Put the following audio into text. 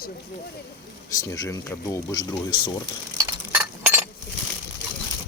Сніжинка Довбиш, другий сорт.